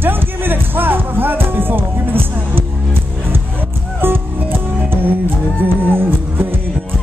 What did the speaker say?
Don't give me the clap, I've heard that before. Give me the snap. Baby, baby, baby.